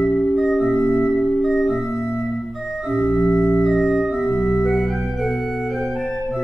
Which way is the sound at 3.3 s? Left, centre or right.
Left.